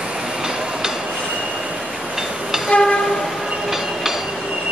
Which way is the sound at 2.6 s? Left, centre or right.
Left.